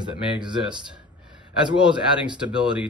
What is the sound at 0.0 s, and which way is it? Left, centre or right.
Speech, centre.